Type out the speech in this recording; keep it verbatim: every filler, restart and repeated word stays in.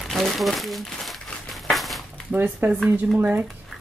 Aí eu coloquei dois pezinhos de moleque.